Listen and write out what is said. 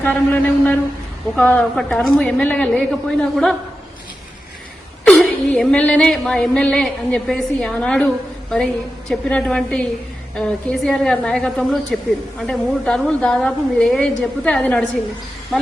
అధికారంలోనే ఉన్నారు. ఒక టర్మ్ ఎమ్మెల్యేగా లేకపోయినా కూడా ఈ ఎమ్మెల్యేనే మా ఎమ్మెల్యే అని చెప్పేసి ఆనాడు మరి చెప్పినటువంటి కేసీఆర్ గారి నాయకత్వంలో చెప్పారు. అంటే 3 టర్ములు దాదాపు మీరు ఏ చెప్తే అది నడిచింది.